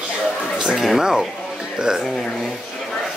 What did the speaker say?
Check him out. Look at that.